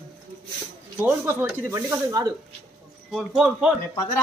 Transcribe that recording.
Phone కోసం వచ్చింది, బండి కోసం కాదు. Phone phone phone. పదరా.